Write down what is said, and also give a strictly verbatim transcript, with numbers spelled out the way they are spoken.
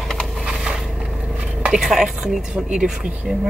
Ik ga echt genieten van ieder frietje.